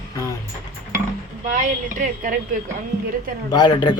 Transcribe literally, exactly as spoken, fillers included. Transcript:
ಹಾಂ. ಬಾಯಲ್ಲಿಟ್ರೆ ಕರಗಬೇಕು, ಹಂಗಿರುತ್ತೆ ನೋಡಿ. ಬಾಯಲ್ಲಿಟ್ರೆ.